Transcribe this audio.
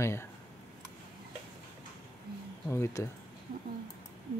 Ya. Oh gitu.